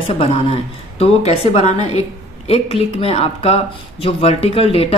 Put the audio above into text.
बनाना है। तो वो कैसे बनाना है, एक क्लिक में आपका जो वर्टिकल डेटा।